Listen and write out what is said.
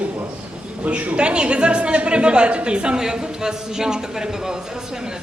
Почув. Та ні, ви зараз мене перебиваєте, так само, як от вас жіночка перебивала. Зараз ви мене.